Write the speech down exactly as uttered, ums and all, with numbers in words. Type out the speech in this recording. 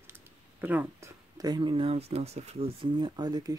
Pronto, terminamos nossa florzinha. Olha que